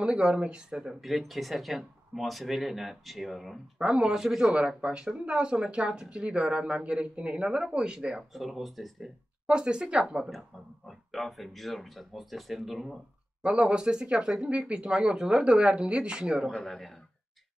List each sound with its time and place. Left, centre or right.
0.0 s speech: centre
1.0 s speech: centre
3.7 s speech: centre
8.3 s speech: centre
9.5 s speech: centre
10.9 s speech: centre
13.4 s speech: right
16.5 s speech: centre